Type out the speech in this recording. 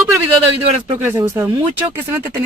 Super video de hoy, de verdad espero que les haya gustado mucho, que se me entretenido.